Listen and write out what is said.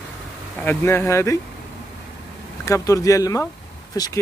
عندنا هذه ال capteur ديال الماء فاش.